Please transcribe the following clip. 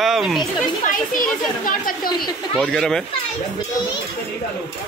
Spicy, this is not बच्चों की। बहुत गर्म है।